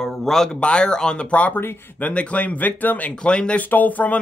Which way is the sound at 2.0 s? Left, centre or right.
Left.